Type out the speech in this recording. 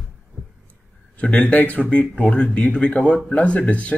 So delta x would be total D to be covered plus the distance.